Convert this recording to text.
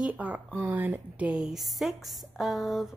We are on day 6 of